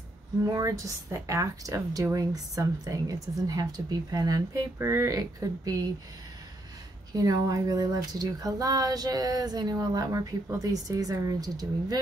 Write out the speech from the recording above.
More just the act of doing something. It doesn't have to be pen and paper. It could be, you know, I really love to do collages. I know a lot more people these days are into doing